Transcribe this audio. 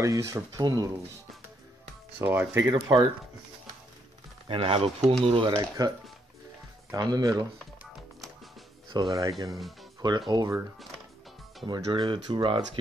Of use for pool noodles. So I take it apart and I have a pool noodle that I cut down the middle so that I can put it over the majority of the two rods.